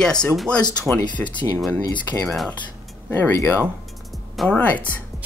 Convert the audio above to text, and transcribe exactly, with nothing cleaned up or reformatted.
Yes, it was twenty fifteen when these came out. There we go. All right.